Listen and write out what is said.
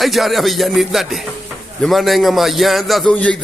အဲ့ကြားထဲပဲရန်နေသတ်တယ်။မြန်မာနိုင်ငံမှာရန်အသတ်ဆုံးရိပ်။